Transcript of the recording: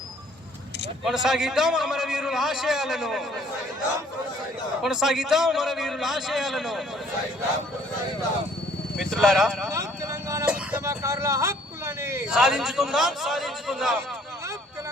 కొనసాగిద్దాం అమరవీరుల ఆశయాలను, కొనసాగిద్దాం అమరవీరుల ఆశయాలను. మిత్రులారా, తెలంగాణ ఉద్యమకారుల హక్కులని సాధించుకుందాం, సాధించుకుందాం.